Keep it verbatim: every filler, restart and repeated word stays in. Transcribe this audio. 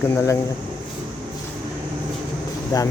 Ko na lang yan. Dami.